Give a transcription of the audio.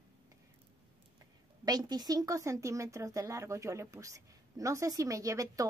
25 centímetros de largo yo le puse. No sé si me lleve todo.